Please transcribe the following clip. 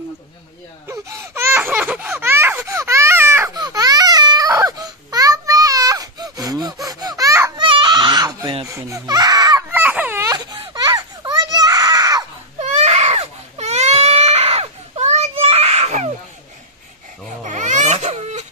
Apa? Apa? Apa, apa nih? Udah. Udah. Tuh, lurus.